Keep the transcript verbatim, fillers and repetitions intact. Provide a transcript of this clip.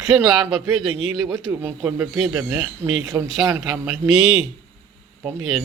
เครื่องรางประเภทอย่างนี้ หรือวัตถุมงคลประเภทแบบนี้มีคนสร้างทำไหมมี ผมเห็น